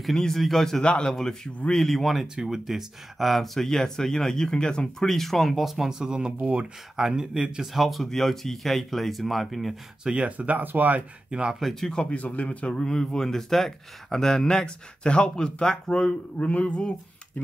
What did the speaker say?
You can easily go to that level if you really wanted to with this. So yeah, so you know, you can get some pretty strong boss monsters on the board, and it just helps with the OTK plays, in my opinion. So yeah, so that's why, you know, I play 2 copies of Limiter Removal in this deck. And then next, to help with back row removal, you